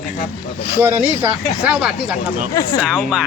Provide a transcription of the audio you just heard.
ส่วนอันนี้ก็20 บาทคือกันครับ 20 บาท